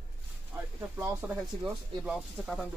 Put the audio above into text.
আর এটা ব্লাউজটা দেখাচ্ছি ভিউয়ার্স, এই ব্লাউজ হচ্ছে কাতান।